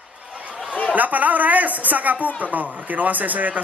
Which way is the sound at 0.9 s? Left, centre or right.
Right.